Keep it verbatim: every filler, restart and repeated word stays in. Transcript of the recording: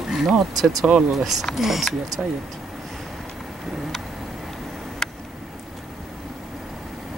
Not at all. Sometimes we are tired.